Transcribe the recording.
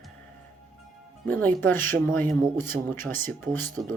Ми найперше маємо у цьому часі посту.